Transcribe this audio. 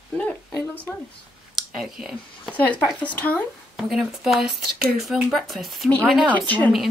No, it looks nice. Okay. So it's breakfast time. We're gonna first go film breakfast. Meet you in the kitchen. So we'll meet.